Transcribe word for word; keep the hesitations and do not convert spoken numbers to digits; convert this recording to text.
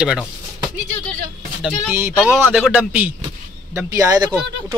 बैठो। नीचे उतर जाओ। डम्पी पापा वहाँ देखो, डम्पी डम्पी आया देखो, उठो।